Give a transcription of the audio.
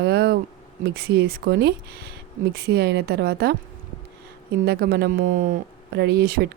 Mixie చేసుకొని, mixie అయిన తర్వాత ఇందాక మనము రెడీ చేసి.